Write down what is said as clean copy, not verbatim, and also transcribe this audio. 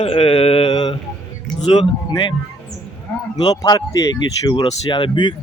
Zoo ne? Globe Park diye geçiyor burası. Yani büyük.